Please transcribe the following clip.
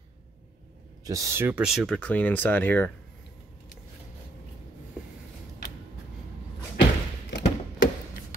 Just super, super clean inside here.